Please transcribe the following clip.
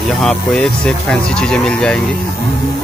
यहाँ आपको एक से एक फैंसी चीज़ें मिल जाएंगी।